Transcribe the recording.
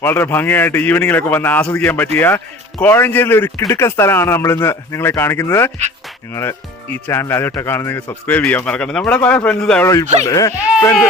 വളരെ ഭംഗിയായിട്ട് ഈവനിങ്ങിലൊക്കെ വന്ന് ആസ്വദിക്കാൻ പറ്റിയ കോഴഞ്ചേരിയിലെ ഒരു കിടുക്കൻ സ്ഥലമാണ് നമ്മളിന്ന് നിങ്ങളെ കാണിക്കുന്നത്. നിങ്ങൾ ഈ ചാനൽ ആദ്യമായിട്ടാണ് കാണുന്നെങ്കിൽ സബ്സ്ക്രൈബ് ചെയ്യാൻ മറക്കണ്ട. നമ്മുടെ കുറേ ഫ്രണ്ട്സ് അവിടെ ഇരിപ്പുണ്ട്. ഫ്രണ്ട്സ്.